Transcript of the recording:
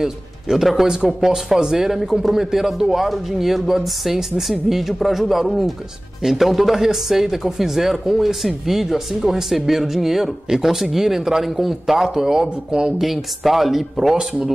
E outra coisa que eu posso fazer é me comprometer a doar o dinheiro do AdSense desse vídeo para ajudar o Lucas. Então toda a receita que eu fizer com esse vídeo, assim que eu receber o dinheiro e conseguir entrar em contato, é óbvio, com alguém que está ali próximo do